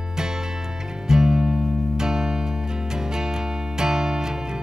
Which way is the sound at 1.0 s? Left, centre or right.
Centre.